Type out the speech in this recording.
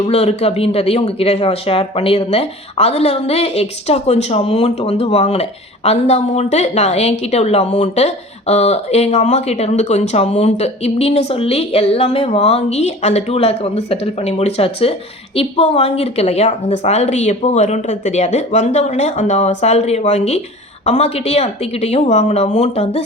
எவ்வளோ இருக்குது அப்படின்றதையும் உங்ககிட்ட நான் ஷேர் பண்ணியிருந்தேன். அதுலேருந்து எக்ஸ்ட்ரா கொஞ்சம் அமௌண்ட் வந்து வாங்கினேன். அந்த அமௌண்ட்டு நான் என்கிட்ட உள்ள அமௌண்ட்டு, எங்கள் அம்மா கிட்டேருந்து கொஞ்சம் அமௌண்ட்டு இப்படின்னு சொல்லி எல்லாமே வாங்கி அந்த 2 லேக் வந்து செட்டில் பண்ணி முடிச்சாச்சு. இப்போ வாங்கியிருக்கு இல்லையா, அந்த சேல்ரி எப்போ வரும்ன்றது தெரியாது. வந்த உடனே அந்த சேல்ரியை வாங்கி அம்மாக்கிட்டேயும் அத்தைக்கிட்டேயும் வாங்கின அமௌண்ட்டை வந்து.